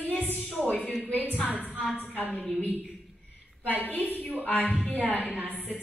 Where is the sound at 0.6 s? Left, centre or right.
Left.